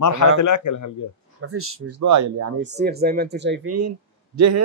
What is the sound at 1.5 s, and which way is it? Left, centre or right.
Speech, right.